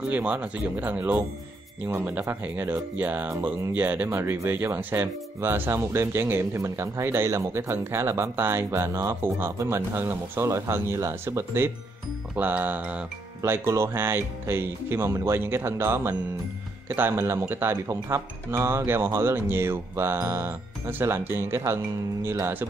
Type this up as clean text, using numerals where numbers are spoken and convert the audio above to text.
Cứ cái mod nào sử dụng cái thân này luôn. Nhưng mà mình đã phát hiện ra được và mượn về để mà review cho bạn xem. Và sau một đêm trải nghiệm thì mình cảm thấy đây là một cái thân khá là bám tay và nó phù hợp với mình hơn là một số loại thân như là Super Tip hoặc là Play Colo 2. Thì khi mà mình quay những cái thân đó, cái tay mình là một cái tay bị phong thấp, nó ra mồ hôi rất là nhiều và nó sẽ làm cho những cái thân như là Super